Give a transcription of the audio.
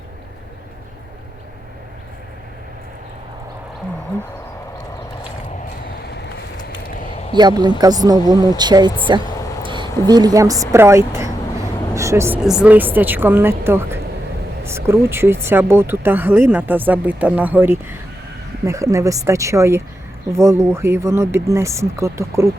Яблунька знову мучається. Вільям Спрайт. Щось з листячком не так. Скручується, або тут глина та забита на горі. Не вистачає вологи, і воно біднесенько то.